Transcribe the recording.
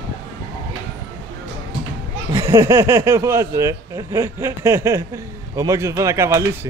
Πώς ρε. Ο Μάξιμος πρέπει να καβαλήσει.